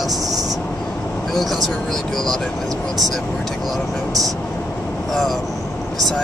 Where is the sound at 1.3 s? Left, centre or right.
Centre.